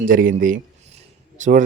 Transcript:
జరిగింది.